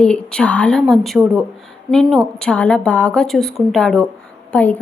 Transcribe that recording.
చాలా మంచోడు, నిన్ను చాలా బాగా చూసుకుంటాడు. పైగా.